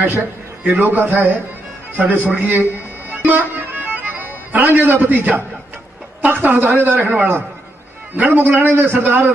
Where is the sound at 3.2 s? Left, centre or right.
Right.